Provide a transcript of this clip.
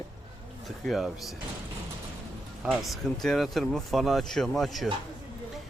Tıkıyor abisi. Ha, sıkıntı yaratır mı? Fanı açıyor mu? Açıyor.